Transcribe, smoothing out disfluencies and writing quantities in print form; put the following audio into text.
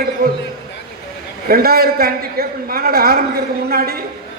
2005 captain மாநாடு ஆரம்பிக்கிறதுக்கு முன்னாடி.